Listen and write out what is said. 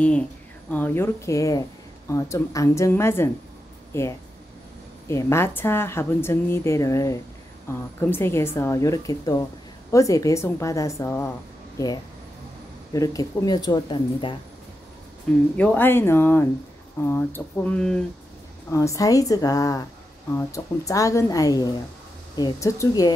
요렇게 좀 앙증맞은 마차 화분 정리대를 검색해서 요렇게 또 어제 배송 받아서 요렇게 꾸며 주었답니다. 요 아이는 조금 사이즈가 조금 작은 아이예요. 예, 저쪽에.